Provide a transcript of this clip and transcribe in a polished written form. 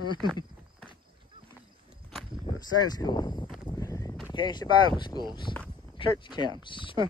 Sunday school, Vacation Bible schools, church camps.